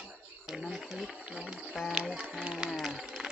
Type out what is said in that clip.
ใส่น้ำพริกลงไปค่ะ